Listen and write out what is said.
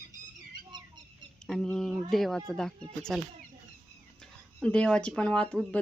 आणि देवाचं दाखवते, चला. देवाची पण वात.